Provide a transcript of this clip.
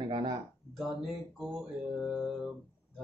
गाना। गाने को।